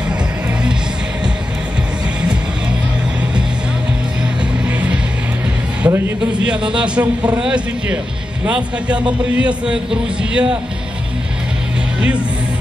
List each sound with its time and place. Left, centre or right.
4.2 s music: centre
5.8 s a sound: right
6.4 s a man's voice: centre